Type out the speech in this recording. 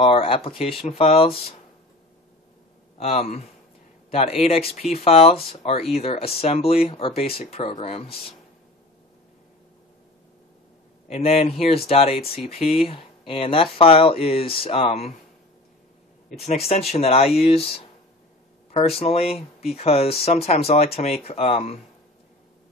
Are application files. .8xp files are either assembly or basic programs. And then here's .8cp, and that file is it's an extension that I use personally because sometimes I like to make